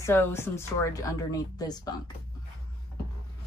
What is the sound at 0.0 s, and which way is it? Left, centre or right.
Speech, centre.